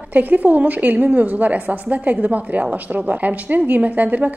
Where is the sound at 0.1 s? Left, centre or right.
Right.